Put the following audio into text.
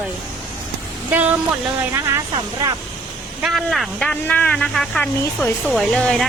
เดิมหมดเลยนะคะสำหรับ ด้านหลังด้านหน้านะคะ คันนี้สวยๆเลยนะ